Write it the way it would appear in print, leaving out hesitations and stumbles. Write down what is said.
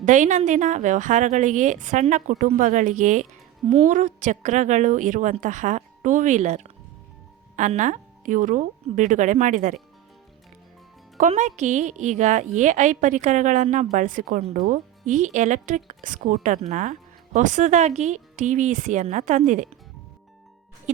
ದೈನಂದಿನ ವ್ಯವಹಾರಗಳಿಗೆ, ಸಣ್ಣ ಕುಟುಂಬಗಳಿಗೆ ಮೂರು ಚಕ್ರಗಳು ಇರುವಂತಹ ಟೂ ವೀಲರ್ ಅನ್ನು ಇವರು ಬಿಡುಗಡೆ ಮಾಡಿದ್ದಾರೆ. ಕೊಮಾಕಿ ಈಗ AI ಪರಿಕರಗಳನ್ನು ಬಳಸಿಕೊಂಡು ಈ ಎಲೆಕ್ಟ್ರಿಕ್ ಸ್ಕೂಟರ್ನ ಹೊಸದಾಗಿ TVCಯನ್ನು ತಂದಿದೆ.